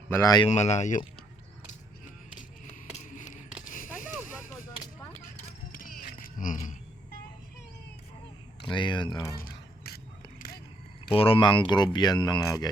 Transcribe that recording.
Malayong malayo. Ayun, oh. Puro mangrove yan, mga guys.